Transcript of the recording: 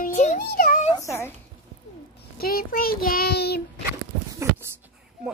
TV does. Oh, sorry. Can we play a game?